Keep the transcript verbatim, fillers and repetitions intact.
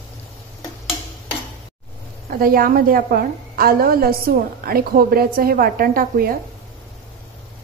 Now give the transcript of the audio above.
आता यामध्ये आपण आलं, लसूण आणि खोबऱ्याचं हे वाटण टाकूयात.